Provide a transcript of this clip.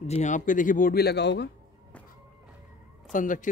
जी हाँ, आपके देखिए बोर्ड भी लगा होगा, संरक्षित।